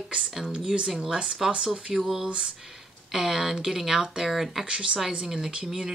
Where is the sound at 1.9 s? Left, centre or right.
Centre.